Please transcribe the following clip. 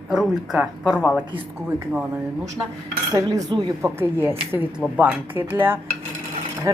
Рулька порвала, кістку викинула, вона не нужна. Стерилізую, поки є світло, банки для.